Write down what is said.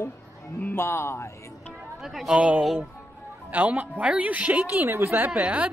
My. Look, I'm shaking. Oh. Elma, why are you shaking? It was that bad?